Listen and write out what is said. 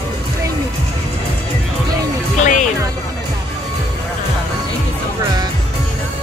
Claim it. Claim. Claim. Panalo ka na dapat. Congrats.